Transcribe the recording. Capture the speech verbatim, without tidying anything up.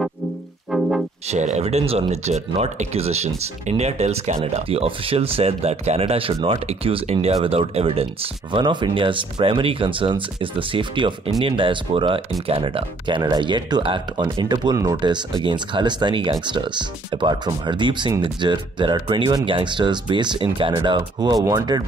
Share evidence on Nijjar, not accusations, India tells Canada. The official said that Canada should not accuse India without evidence. One of India's primary concerns is the safety of Indian diaspora in Canada. Canada yet to act on Interpol notice against Khalistani gangsters. Apart from Hardeep Singh Nijjar, there are twenty-one gangsters based in Canada who are wanted.